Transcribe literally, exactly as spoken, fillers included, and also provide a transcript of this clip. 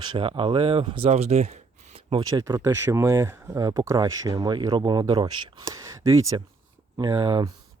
Але завжди мовчать про те, що ми е, покращуємо і робимо дорожче. Дивіться. Е,